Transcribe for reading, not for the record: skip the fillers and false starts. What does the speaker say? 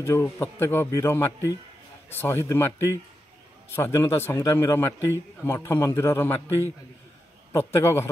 ଯେଉଁ ପ୍ରତ୍ୟେକ ବୀର ମାଟି, ଶହୀଦ ମାଟି, ସ୍ୱାଧୀନତା ସଂଗ୍ରାମୀର ମାଟି, ମଠ ମନ୍ଦିରର ମାଟି, ପ୍ରତ୍ୟେକ ଘର।